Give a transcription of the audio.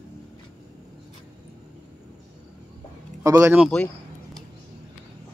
Mabagal naman po eh.